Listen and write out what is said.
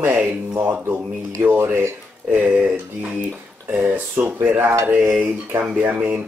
Il modo migliore di superare il cambiamento?